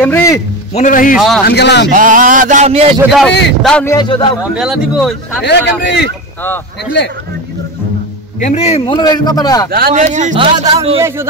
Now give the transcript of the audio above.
Camry মনে রাখিস, আমি গেলাম। হ্যাঁ, দাও নিয়ে এসো, দাও দাও নিয়ে এসো, দাও মেলা দিব। এ কেমরি, দেখলে কেমরি মনে রাখিস কথাটা। যা নিয়ে আসিস। দাও নিয়ে এসো।